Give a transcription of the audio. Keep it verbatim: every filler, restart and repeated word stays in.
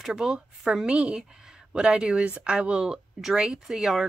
For me, what I do is I will drape the yarn.